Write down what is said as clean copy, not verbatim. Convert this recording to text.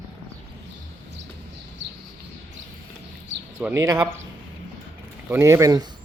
ส่วนนี้นะครับ ตัวนี้เป็น